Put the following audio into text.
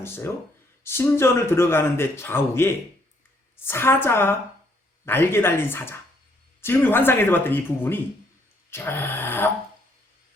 있어요. 신전을 들어가는데 좌우에 사자, 날개 달린 사자. 지금 이 환상에서 봤던 이 부분이 쭉.